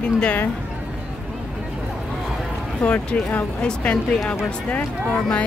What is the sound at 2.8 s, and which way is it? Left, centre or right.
Speech, centre.